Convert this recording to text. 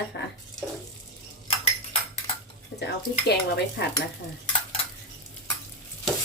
นะคะ ก็จะเอาพริกแกงเราไปผัดนะคะ